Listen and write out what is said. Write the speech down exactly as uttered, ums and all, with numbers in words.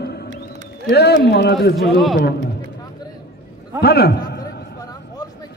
Ey, молодец, Mirzo polvonga. Qani?